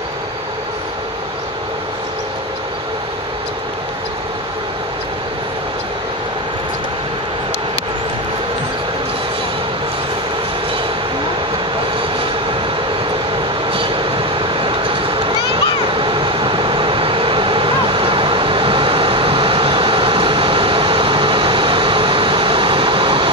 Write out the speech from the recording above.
(no speech)